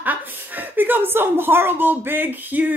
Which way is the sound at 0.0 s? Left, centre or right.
Right.